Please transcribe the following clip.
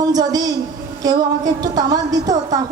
যদি কেউ আমাকে একটু তামাক দিত তাহলে।